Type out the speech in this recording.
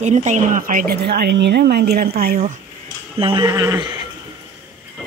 Ano tayo mga karga doon? Alam niyo naman, hindi lang tayo mga.